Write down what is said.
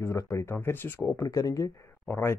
ज़रूरत पड़ी तो हम फिर से इसको ओपन करेंगे और राइट।